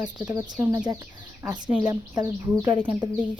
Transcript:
আঁচড়াতে পারছিলাম না, যাক আঁচড়ে নিলাম। তারপর ভুরুটার এখানটাতে দেখি।